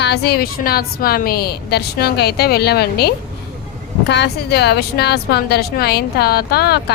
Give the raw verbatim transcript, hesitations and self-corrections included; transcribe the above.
కాశీ విశ్వనాథ స్వామి దర్శనంకి అయితే వెళ్ళామండి. కాశీ విశ్వనాథ స్వామి దర్శనం అయిన తర్వాత.